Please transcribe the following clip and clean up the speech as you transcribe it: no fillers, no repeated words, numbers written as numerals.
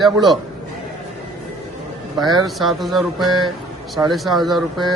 त्यामुळं बाहेर 7,000 रुपये, 6,500 रुपये.